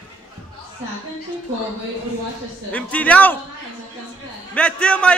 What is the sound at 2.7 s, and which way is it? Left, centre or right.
Speech, centre.